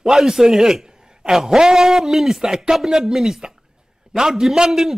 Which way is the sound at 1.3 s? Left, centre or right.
Centre.